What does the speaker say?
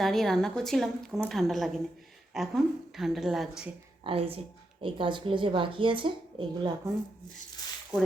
দাঁড়িয়ে রান্না করছিলাম, কোনো ঠান্ডা লাগেনি, এখন ঠান্ডা লাগছে। আর এই যে এই কাজগুলো যে বাকি আছে, এইগুলো এখন করে।